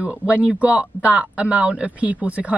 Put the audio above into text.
When you've got that amount of people to kind